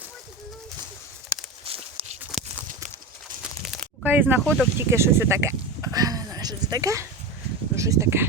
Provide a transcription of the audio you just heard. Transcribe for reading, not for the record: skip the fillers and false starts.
Поки із знаходок тільки щось отаке. Не знаю, що це таке. Ну, щось таке.